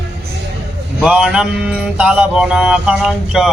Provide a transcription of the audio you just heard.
বনম তালবনাখনঞ্চ।